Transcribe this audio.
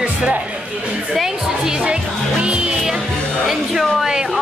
Today. Staying strategic, we enjoy.